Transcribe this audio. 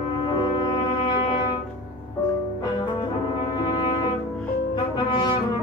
(no speech)